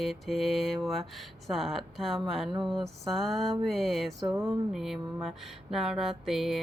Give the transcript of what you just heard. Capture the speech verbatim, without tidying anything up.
เทวาสัทธมนุสสาเวสุงนิมมานรติ